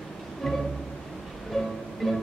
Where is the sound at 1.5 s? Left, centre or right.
Centre.